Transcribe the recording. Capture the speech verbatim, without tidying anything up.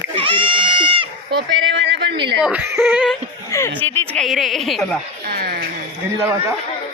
पोपेरेवाला पण मिळेल. शेतीच काही रे. चला, घरी जाऊ आता.